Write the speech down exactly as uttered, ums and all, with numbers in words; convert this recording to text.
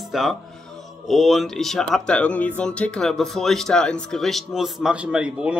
Und ich habe da irgendwie so einen Tick, bevor ich da ins Gericht muss, mache ich immer die Wohnung.